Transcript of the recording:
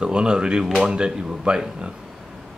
The owner already warned that it will bite.